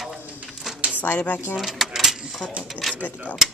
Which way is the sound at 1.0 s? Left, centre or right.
Left.